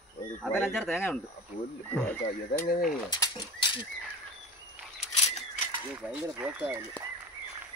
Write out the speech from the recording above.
അതിൽ അഞ്ചാറ് തേങ്ങ ഉണ്ട്. ഇതെങ്ങനെ ഭയങ്കര പോക്കാണ്.